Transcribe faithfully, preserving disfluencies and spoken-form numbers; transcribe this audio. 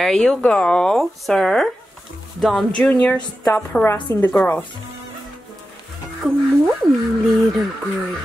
There you go, sir. Dom Junior, stop harassing the girls. Good morning, little girl.